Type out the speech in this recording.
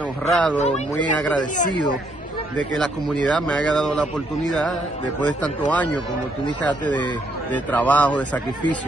Honrado, muy agradecido de que la comunidad me haya dado la oportunidad, después de tantos años, como tú indicaste, de trabajo, de sacrificio.